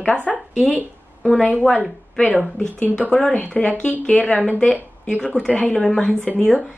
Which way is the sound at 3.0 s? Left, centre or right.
Centre.